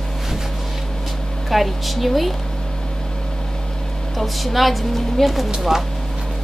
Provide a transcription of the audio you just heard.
Коричневый. Толщина 1 миллиметр 2.